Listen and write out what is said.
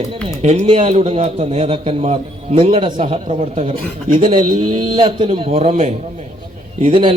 എണ്ണിയാലൊടുങ്ങാത്ത നേതാക്കന്മാർ, നിങ്ങളുടെ സഹപ്രവർത്തകർ, ഇതിനെല്ലാത്തിനും പുറമെ.